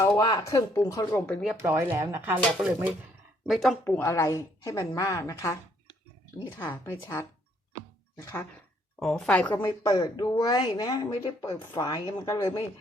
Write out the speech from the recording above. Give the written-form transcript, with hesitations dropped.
ราะว่าเครื่องปรุงเขาลงไปเรียบร้อยแล้วนะคะ เราก็เลยไม่ต้องปรุงอะไรให้มันมากนะคะ นี่ค่ะไม่ชัด นะคะอ๋อไฟก็ไม่เปิดด้วยนะ ไม่ได้เปิดไฟมันก็เลยไม่